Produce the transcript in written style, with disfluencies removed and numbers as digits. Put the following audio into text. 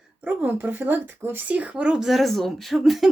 Робимо профілактику всіх хвороб заразом, щоб не